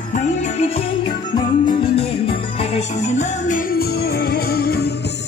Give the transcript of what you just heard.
每一天，每一年，开开心心乐绵绵。